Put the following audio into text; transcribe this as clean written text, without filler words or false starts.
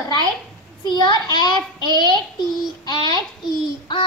Right? See here, F-A-T-H-E-R.